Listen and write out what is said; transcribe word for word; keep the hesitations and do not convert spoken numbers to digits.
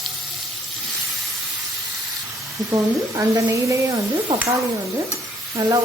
இப்போ வந்து அந்த நெய்யிலேயே வந்து பப்பாளியை வந்து நல்லா.